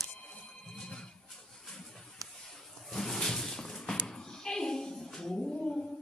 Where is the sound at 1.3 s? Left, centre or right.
Centre.